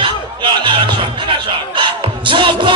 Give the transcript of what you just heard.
Yeah, another track, another track. Jump.